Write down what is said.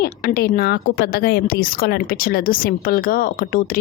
అంటే నాకు పెద్దగా ఏం తీసుకోవాలనిపించలేదు. సింపుల్గా ఒక 2-3.